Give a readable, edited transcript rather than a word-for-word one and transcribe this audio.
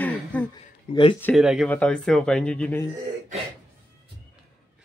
Guys 6 रह गए, बताओ इससे हो पाएंगे कि नहीं।